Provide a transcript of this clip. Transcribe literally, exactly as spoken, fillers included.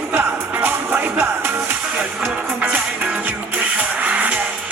เปล่าอ้อนไว้เปล่าเกิดควบคุมใจไม่อยู่แค่พอยังไง